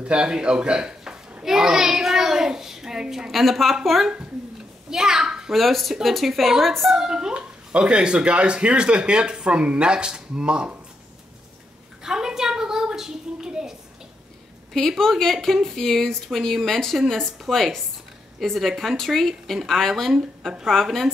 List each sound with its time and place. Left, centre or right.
0.0 s a man's voice: right
3.3 s speech: centre
4.8 s a sound: centre
5.5 s speech: centre
7.0 s a woman's voice: centre
12.0 s a sound: centre
14.7 s speech: centre